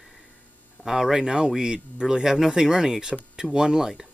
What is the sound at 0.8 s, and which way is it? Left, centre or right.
Speech, centre.